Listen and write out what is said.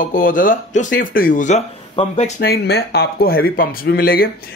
आपको बहुत ज्यादा जो safe to use है। पंप X9 में आपको हैवी पंप्स भी मिलेंगे।